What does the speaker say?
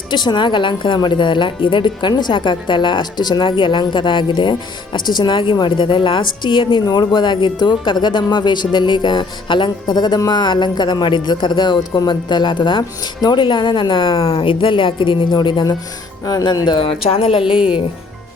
ಎಷ್ಟು ಚೆನ್ನಾಗಿ ಅಲಂಕಾರ ಮಾಡಿದಾರಲ್ಲ, ಎರಡು ಕಣ್ಣು ಸಾಕಾಗ್ತಾಯಿಲ್ಲ, ಅಷ್ಟು ಚೆನ್ನಾಗಿ ಅಲಂಕಾರ ಆಗಿದೆ, ಅಷ್ಟು ಚೆನ್ನಾಗಿ ಮಾಡಿದ್ದಾರೆ. ಲಾಸ್ಟ್ ಇಯರ್ ನೀವು ನೋಡ್ಬೋದಾಗಿತ್ತು, ಕರಗದಮ್ಮ ವೇಷದಲ್ಲಿ ಕರಗದಮ್ಮ ಅಲಂಕಾರ ಮಾಡಿದ್ರು, ಕರಗ ಹೊತ್ಕೊಂಬಂತಲ್ಲ ಆ ಥರ. ನೋಡಿಲ್ಲ ಅಂದರೆ ನಾನು ಇದರಲ್ಲಿ ಹಾಕಿದ್ದೀನಿ ನೋಡಿ, ನಾನು ನಂದು ಚಾನಲಲ್ಲಿ.